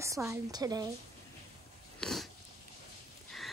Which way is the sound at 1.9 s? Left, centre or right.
Centre.